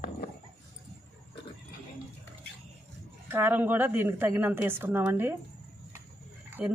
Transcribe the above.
కారం కూడా దీనికి తగినంత వేసుకుందామండి.